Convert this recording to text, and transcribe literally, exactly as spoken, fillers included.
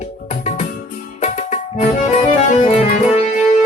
(no speech)